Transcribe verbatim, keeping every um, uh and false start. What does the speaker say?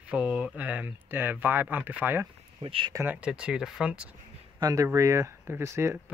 for um, the Vibe amplifier, which connected to the front and the rear. If you see it.